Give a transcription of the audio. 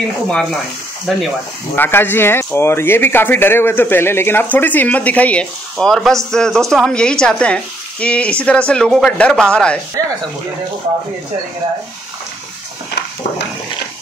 इनको मारना है। धन्यवाद। आकाश जी हैं और ये भी काफ़ी डरे हुए थे पहले, लेकिन अब थोड़ी सी हिम्मत दिखाई है। और बस दोस्तों हम यही चाहते हैं कि इसी तरह से लोगों का डर बाहर आए। ये देखो काफ़ी अच्छा रिंग रहा है।